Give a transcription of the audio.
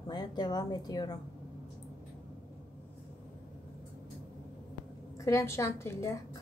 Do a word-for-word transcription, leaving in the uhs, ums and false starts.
Devam ediyorum. Krem şantiyle.